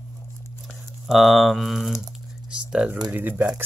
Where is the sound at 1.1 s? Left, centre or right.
Centre.